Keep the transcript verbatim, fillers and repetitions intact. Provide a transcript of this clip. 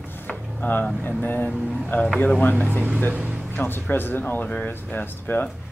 Um, and then uh, the other one I think that Council President Olivares asked about.